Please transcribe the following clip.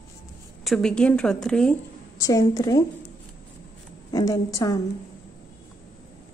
To begin row 3, chain 3 and then turn.